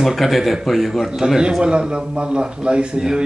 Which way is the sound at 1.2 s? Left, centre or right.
Centre.